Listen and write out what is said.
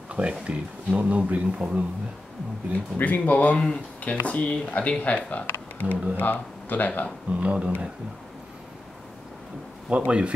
Quite active. No breathing problem. Yeah? No breathing problem. Breathing problem can see, I think have. No, don't have. Don't have. No, don't have. Yeah. What you feel?